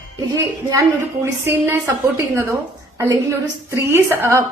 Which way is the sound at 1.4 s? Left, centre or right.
Right.